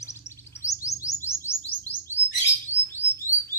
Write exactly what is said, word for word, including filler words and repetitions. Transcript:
(no speech)